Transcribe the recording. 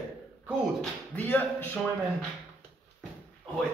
Gut, wir schäumen heute.